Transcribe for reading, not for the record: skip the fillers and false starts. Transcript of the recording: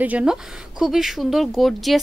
জন্য খুবই সুন্দর গর্জিয়াস।